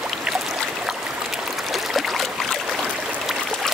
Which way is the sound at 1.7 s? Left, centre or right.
Centre.